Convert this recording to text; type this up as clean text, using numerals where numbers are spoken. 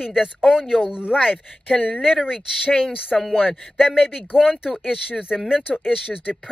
That's on your life can literally change someone that may be going through issues and mental issues, depression.